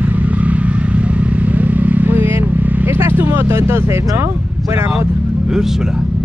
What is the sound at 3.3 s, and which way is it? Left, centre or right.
Speech, right.